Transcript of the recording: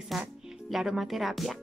La aromaterapia.